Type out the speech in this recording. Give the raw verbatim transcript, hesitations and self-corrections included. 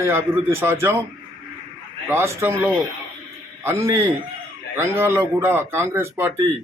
అభివృద్ధి సాధ్యం. రాష్ట్రంలో అన్ని రంగాల్లో కూడా కాంగ్రెస్ పార్టీ.